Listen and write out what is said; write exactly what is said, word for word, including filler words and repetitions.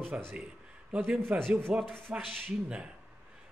Fazer? Nós devemos fazer o voto faxina.